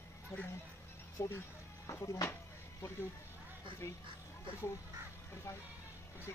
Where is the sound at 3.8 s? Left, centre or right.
Left.